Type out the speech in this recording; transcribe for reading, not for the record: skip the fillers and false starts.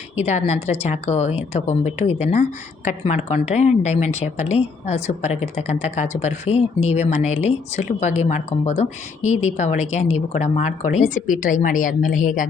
ಇದಾದ ನಂತರ ಚಾಕು ತೊಗೊಂಬಿಟ್ಟು ಇದನ್ನು ಕಟ್ ಮಾಡಿಕೊಂಡ್ರೆ ಡೈಮಂಡ್ ಶೇಪಲ್ಲಿ ಸೂಪರಾಗಿರ್ತಕ್ಕಂಥ ಕಾಜು ಬರ್ಫಿ ನೀವೇ ಮನೆಯಲ್ಲಿ ಸುಲಭವಾಗಿ ಮಾಡ್ಕೊಬೋದು. ಈ ದೀಪಾವಳಿಗೆ ನೀವು ಕೂಡ ಮಾಡ್ಕೊಳ್ಳಿ. ರೆಸಿಪಿ ಟ್ರೈ ಮಾಡಿ ಆದಮೇಲೆ ಹೇಗಾಗಿ.